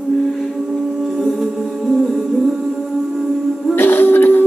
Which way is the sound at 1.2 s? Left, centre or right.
Centre.